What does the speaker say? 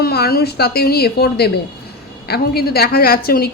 মানুষ, তাতে উনি এফোর্ট দেবে। এখন কিন্তু দেখা যাচ্ছে উনি।